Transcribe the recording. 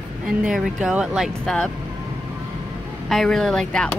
And there we go, it lights up. I really like that